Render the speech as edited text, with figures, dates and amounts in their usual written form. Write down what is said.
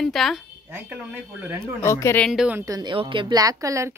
ఎంత? యాంకిల్ ఉన్నాయి, ఫుల్ రెండు ఉన్నాయి. ఓకే, రెండు ఉంటుంది. Okay, black colour.